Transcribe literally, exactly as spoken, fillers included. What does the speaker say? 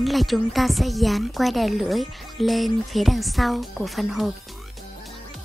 Là chúng ta sẽ dán que đè lưỡi lên phía đằng sau của phần hộp.